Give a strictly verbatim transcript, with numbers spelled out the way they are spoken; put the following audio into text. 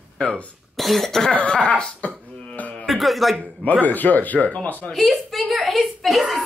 Else. Like mother, sure, sure. Come on, His finger, his face is.